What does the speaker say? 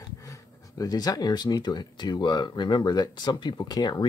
The designers need to remember that some people can't read.